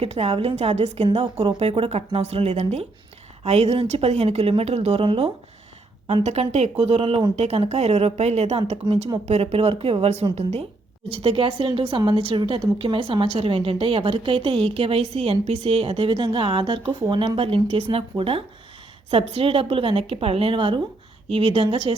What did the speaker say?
Travelling charges కింద ఒక్క రూపాయి కూడా కట్టనవసరం లేదండి. 5 నుంచి 15 కిలోమీటర్ల దూరంలో, అంతకంటే ఎక్కువ దూరంలో ఉంటే కనుక 20 రూపాయలు లేదా అంతకు మించి 30 రూపాయల వరకు ఇవ్వవలసి ఉంటుంది. ఉచిత గ్యాస్ సిలిండర్కి సంబంధించినటువంటి అతి ముఖ్యమైన సమాచారం ఏంటంటే, ఎవరికైతే ఈకేవైసీ, ఎన్పిసిఐ, అదేవిధంగా ఆధార్కు phone number link చేసినా కూడా సబ్సిడీ డబ్బులు వెనక్కి పడలేని వారు ఈ విధంగా.